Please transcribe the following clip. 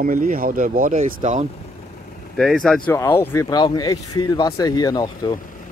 Normally, how the water is down. Der ist also auch, wir brauchen echt viel Wasser hier noch, du.